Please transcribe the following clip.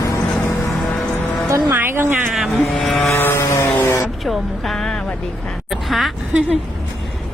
ต้นไม้ก็งาม รับชมค่ะสวัสดีค่ะกระทะ